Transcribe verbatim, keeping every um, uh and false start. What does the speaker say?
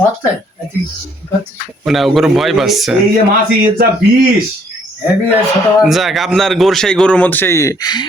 না, ও গরু ভয় পাচ্ছে। এই যে মাছি, এর যা বিষ। যাক, আপনার গরু সেই গরুর মতো সেই।